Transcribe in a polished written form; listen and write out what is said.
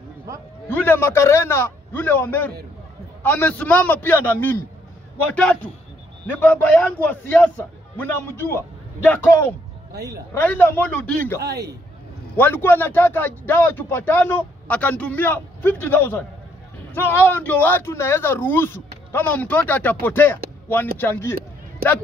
Yule Makarena yule wa Meru amesimama pia na mimi. Watatu ni baba yangu wa siasa, mnamjua Jacob Raila Amolo Odinga. Walikuwa nataka dawa chupa 5, akanitumia 50,000. So hao ndio watu naweza ruhusu kama mtoto atapotea wanichangie.